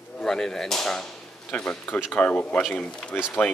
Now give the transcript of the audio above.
Run in at any time. Talk about Coach Carr, watching him his playing.